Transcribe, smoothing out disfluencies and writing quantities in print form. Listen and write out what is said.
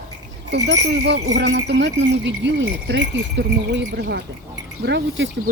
Солдат воював у гранатометному відділенні 3-ї штурмової бригади. Брав участь у